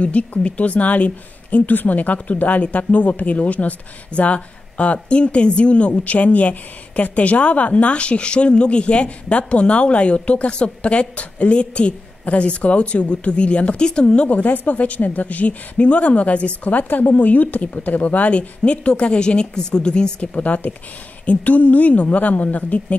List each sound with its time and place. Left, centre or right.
0.0 s a woman's voice: left
14.4 s a woman's voice: left
20.2 s a woman's voice: left